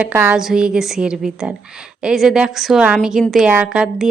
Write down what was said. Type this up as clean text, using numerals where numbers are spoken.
কাজ হয়ে গেছে এর ভিতর। এই যে দেখছো, আমি কিন্তু এক হাত দিয়ে।